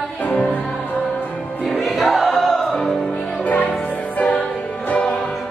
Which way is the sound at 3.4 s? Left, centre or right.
Left.